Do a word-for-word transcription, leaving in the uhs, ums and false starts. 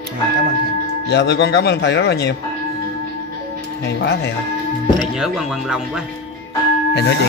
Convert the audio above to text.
Rồi, cảm ơn thầy. Dạ tụi con cảm ơn thầy rất là nhiều. Hay quá thầy ơi. Thầy nhớ Quan Quang Long quá. Thầy nói chuyện.